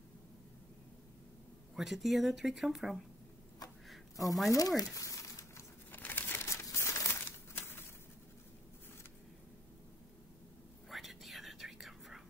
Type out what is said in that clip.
Where did the other three come from? Oh my lord. Where did the other three come from?